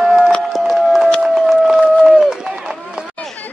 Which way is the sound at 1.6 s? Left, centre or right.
Centre.